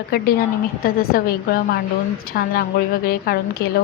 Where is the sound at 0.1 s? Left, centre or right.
Left.